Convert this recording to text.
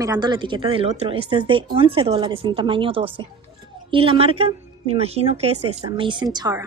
Mirando la etiqueta del otro, este es de $11 en tamaño 12. Y la marca, me imagino que es esa, Mason Tara.